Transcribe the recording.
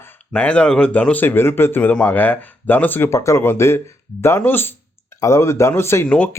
நயன்தாரா அவர்கள் தனுஷை வெறுப்பேற்றும் விதமாக தனுஷுக்கு பக்கத்தில் வந்து தனுஷ், அதாவது தனுஷை நோக்கி.